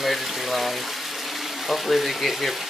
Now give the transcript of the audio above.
Emergency line. Hopefully they get here.